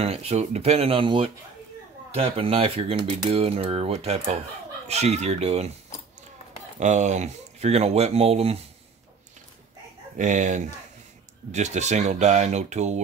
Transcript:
Alright, so depending on what type of knife you're going to be doing or what type of sheath you're doing, if you're going to wet mold them and just a single die, no tool.